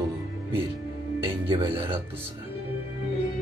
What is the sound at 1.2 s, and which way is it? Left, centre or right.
Speech, right.